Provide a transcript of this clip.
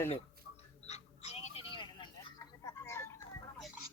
ചുരുങ്ങി ചുരുങ്ങി വരുന്നുണ്ട്.